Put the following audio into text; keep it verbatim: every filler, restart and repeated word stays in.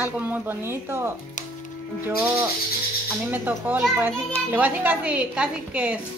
Algo muy bonito. Yo, a mí me tocó, le voy a decir, le voy a decir casi, casi que